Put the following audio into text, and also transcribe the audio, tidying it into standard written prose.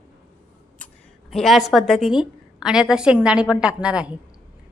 याच पद्धतीने. आणि आता शेंगदाणे पण टाकणार आहे.